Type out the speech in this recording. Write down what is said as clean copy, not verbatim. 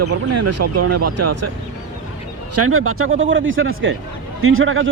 পারবেন। এখানে সব ধরনের বাচ্চা আছে। শাহিন ভাই, বাচ্চা কত করে দিচ্ছেন আজকে? 300 টাকা।